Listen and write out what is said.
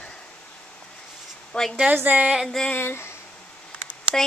Like, does that, and then thing.